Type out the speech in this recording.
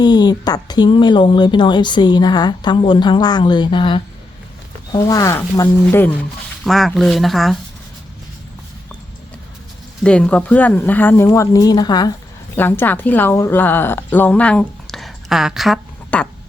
นี่ตัดทิ้งไม่ลงเลยพี่น้อง FC นะคะ ทั้งบนทั้งล่างเลยนะคะ เพราะว่ามันเด่นมากเลยนะคะ เด่นกว่าเพื่อนนะคะ ในงวดนี้นะคะ หลังจากที่เรา ลองนั่ง คัดตัด